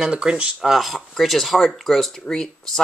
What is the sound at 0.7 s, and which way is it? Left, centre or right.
Speech, centre.